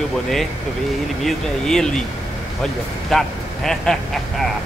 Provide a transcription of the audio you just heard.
Boné, deixa eu ver, ele mesmo, é ele. Olha que dado.